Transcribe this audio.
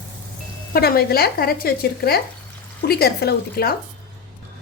இப்போ நம்ம இதில் கரைச்சி வச்சுருக்கிற புளி கரைசலை ஊற்றிக்கலாம்.